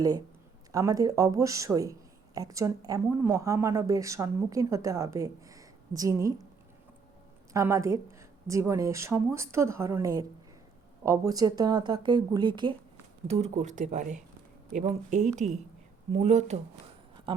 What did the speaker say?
আমাদের অবশ্যই একজন এমন মহামানবের সম্মুখীন হতে হবে যিনি আমাদের জীবনে সমস্ত ধরনের অবচেতনতাকে গুলিকে দূর করতে পারে এবং এইটি মূলত।